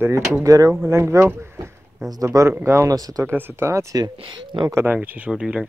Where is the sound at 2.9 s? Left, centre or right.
Right.